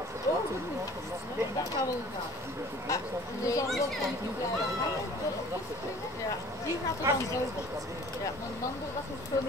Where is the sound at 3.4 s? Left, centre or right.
Left.